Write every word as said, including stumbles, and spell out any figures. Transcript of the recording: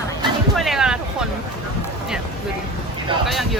อันนี้ถ้วยเล็กแล้วนะทุกคน เนี่ยดูดิ ก็ยังเยอะ